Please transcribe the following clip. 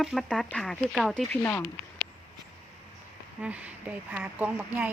มาตัดผ้าคือเก่าที่พี่น้อง ได้ผ้ากองบักใหญ่